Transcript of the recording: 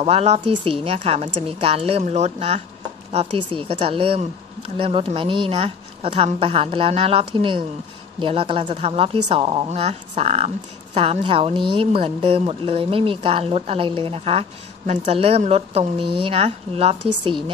ว่ารอบที่4เนี่ยค่ะมันจะมีการเริ่มลดนะ รอบที่4ก็จะเริ่มลดเห็นไหมนี่นะเราทำไปหารไปแล้วนะรอบที่1เดี๋ยวเรากำลังจะทำรอบที่2นะ3แถวนี้เหมือนเดิมหมดเลยไม่มีการลดอะไรเลยนะคะมันจะเริ่มลดตรงนี้นะรอบที่4เนี่ย